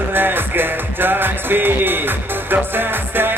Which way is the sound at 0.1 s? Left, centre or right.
Right.